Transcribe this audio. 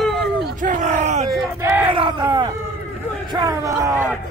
Come on! Get up there! Come on!